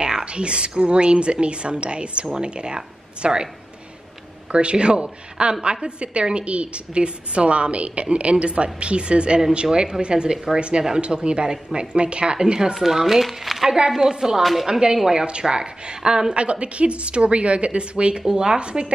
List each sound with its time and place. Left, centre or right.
0.2 s a woman's voice: right
4.5 s a woman's voice: right
11.0 s a woman's voice: right
12.7 s speech: centre
13.7 s speech: right
14.4 s speech: centre
14.7 s speech: right
16.3 s a woman's voice: right
18.3 s speech: right